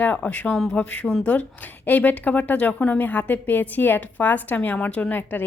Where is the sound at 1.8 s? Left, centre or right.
Left.